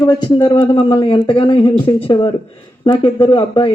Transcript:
వచ్చిన తర్వాత మమ్మల్ని ఎంతగానో హింసించేవారు. నాకు ఇద్దరు అబ్బాయి.